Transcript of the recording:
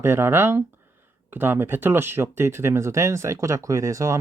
베라랑 그 다음에 배틀러시 업데이트 되면서 된 사이코자쿠에 대해서.